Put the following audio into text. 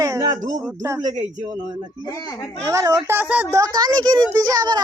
না, ধূপ ধূপ লেগেছে মনে হয় নাকি। এবার ওটা সে দোকানে কিনে দিছে আবার।